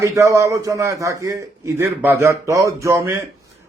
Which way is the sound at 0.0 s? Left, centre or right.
Centre.